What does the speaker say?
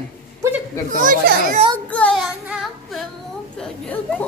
मुझे लग गया नाक पे, मुंह पे, देखो।